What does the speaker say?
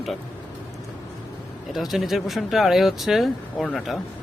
এটা হচ্ছে নিচের পোর্শনটা, আর এই হচ্ছে ওড়নাটা।